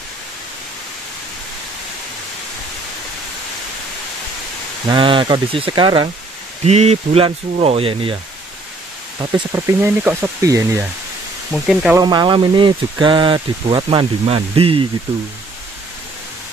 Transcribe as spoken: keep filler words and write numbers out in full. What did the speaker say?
Nah, kondisi sekarang di bulan Suro ya ini ya. Tapi sepertinya ini kok sepi ya ini ya. Mungkin kalau malam ini juga dibuat mandi-mandi gitu.